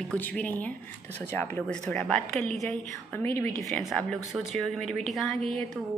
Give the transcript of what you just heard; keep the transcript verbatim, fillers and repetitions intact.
कुछ भी नहीं है, तो सोचा आप लोगों से थोड़ा बात कर ली जाए। और मेरी बेटी फ्रेंड्स, आप लोग सोच रहे हो कि मेरी बेटी कहाँ गई है, तो वो।